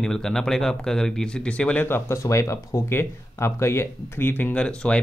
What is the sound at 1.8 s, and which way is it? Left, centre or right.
Speech, left.